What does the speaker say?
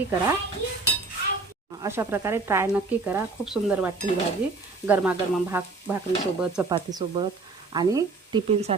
करा. अशा प्रकारे ट्राय नक्की करा. खूप सुंदर वाटते ही भाजी गरमागरम भाकरीसोबत, चपातीसोबत आणि टिफिनसाठी.